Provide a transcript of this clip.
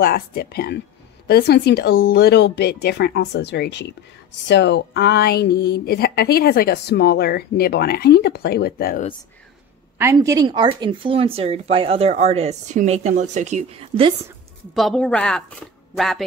Glass dip pen. But this one seemed a little bit different. Also, it's very cheap. So I need, I think it has like a smaller nib on it. I need to play with those. I'm getting art influencered by other artists who make them look so cute. This bubble wrap wrapping.